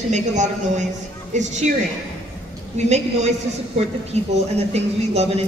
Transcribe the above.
To make a lot of noise is cheering. We make noise to support the people and the things we love and